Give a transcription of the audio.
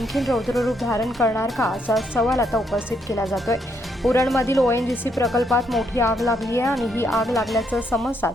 आणखीन रौद्ररूप धारण करणार का, असा सवाल आता उपस्थित केला जातोय. उरणमधील ONGC प्रकल्पात मोठी आग लागली आहे आणि ही आग लागल्याचं समजताच.